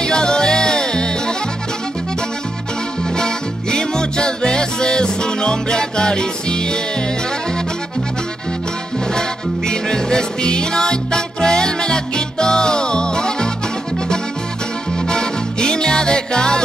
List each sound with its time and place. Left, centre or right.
0.0 s music: centre
3.2 s music: centre
9.7 s music: centre
15.0 s music: centre